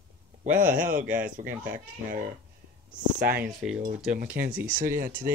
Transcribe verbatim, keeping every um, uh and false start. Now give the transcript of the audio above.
Well, hello guys, we're getting back to another science video with Dylan McKenzie. So yeah, today.